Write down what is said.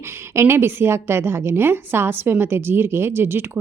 ಎಣ್ಣೆ ಬಿಸಿ ಆಗ್ತಾ ಇದ್ದ ಹಾಗೆಯೇ ಸಾಸಿವೆ ಮತ್ತು ಜೀರಿಗೆ ಜಜ್ಜಿಟ್ಕೊಂಡು.